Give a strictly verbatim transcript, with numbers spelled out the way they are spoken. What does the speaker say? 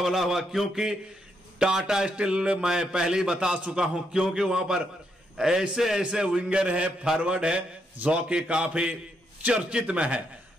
हुआ, क्योंकि टाटा स्टील मैं पहले ही बता चुका हूं, क्योंकि वहां पर ऐसे ऐसे विंगर है, फॉरवर्ड है जो कि काफी चर्चित में है।